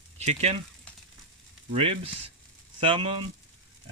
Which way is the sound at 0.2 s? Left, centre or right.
Centre.